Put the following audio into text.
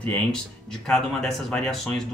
Nutrientes de cada uma dessas variações do